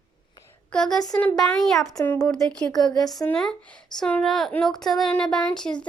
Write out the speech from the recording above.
Gagasını ben yaptım, buradaki gagasını. Sonra noktalarını ben çizdim.